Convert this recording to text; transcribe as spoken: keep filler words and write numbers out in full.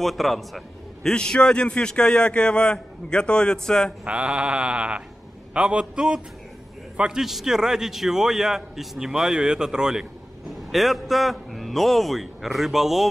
Транса. Еще один fish-каяк Эва готовится. А-а-а. А вот тут фактически ради чего я и снимаю этот ролик. Это новый рыболовный.